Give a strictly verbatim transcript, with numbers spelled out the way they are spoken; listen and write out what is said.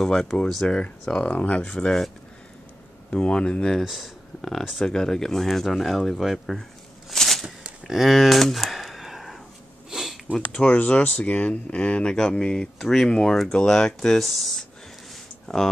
Viper was there, so I'm happy for that. Been wanting this. I still gotta get my hands on the Alley Viper. And went to Toys R Us again, and I got me three more Galactus.